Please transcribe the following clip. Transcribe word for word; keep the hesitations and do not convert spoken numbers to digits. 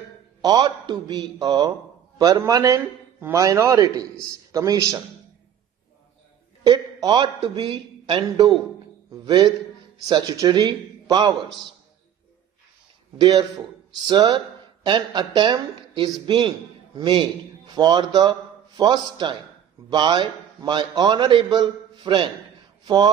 Ought to be a permanent minorities commission. It ought to be endowed with statutory powers. Therefore, sir, an attempt is being made for the first time by my honorable friend for